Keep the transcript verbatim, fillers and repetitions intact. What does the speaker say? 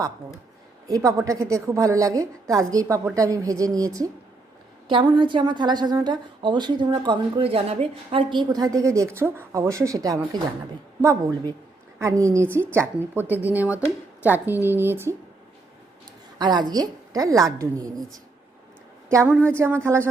পাঁপড়। এই পাঁপড়টা খেতে খুব ভালো লাগে, তো আজকে এই পাঁপড়টা আমি ভেজে নিয়েছি। কেমন হয়েছে আমার থালা সাজানোটা অবশ্যই তোমরা কমেন্ট করে জানাবে, আর কে কোথায় থেকে দেখছো অবশ্যই সেটা আমাকে জানাবে বা বলবে। আর নিয়ে নিয়েছি চাটনি, প্রত্যেক দিনের মতন চাটনি নিয়ে নিয়েছি। আর আজকে একটা লাড্ডু নিয়ে নিয়েছি। কেমন হয়েছে আমার থালা?